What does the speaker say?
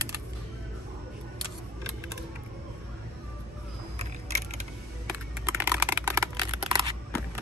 (no speech)